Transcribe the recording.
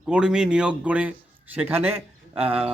কর্মী নিয়োগ করে সেখানে।